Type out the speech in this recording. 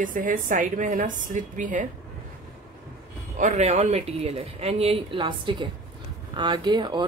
जैसे है, साइड में है ना स्लिट भी है और रेयॉन मटेरियल है एंड ये इलास्टिक है आगे और।